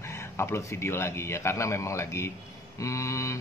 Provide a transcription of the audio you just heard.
upload video lagi ya, karena memang lagi.